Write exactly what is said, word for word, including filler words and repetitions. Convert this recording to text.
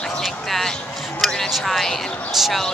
I think that we're gonna try and show.